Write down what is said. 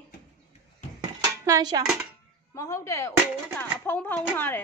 လှမ်းရှာမဟုတ်တဲ့အိုးစားအဖုံးဖုံးထားတယ်။